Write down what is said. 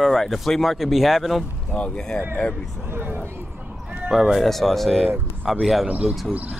All right, the flea market be having them? Oh, you have everything. Right, that's all I said. I'll be having a Bluetooth.